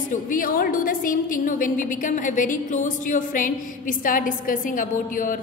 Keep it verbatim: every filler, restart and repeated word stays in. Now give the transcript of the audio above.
Do. We all do the same thing, no? When we become a very close to your friend, we start discussing about your